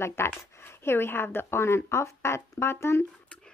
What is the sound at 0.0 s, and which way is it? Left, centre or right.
Speech, left.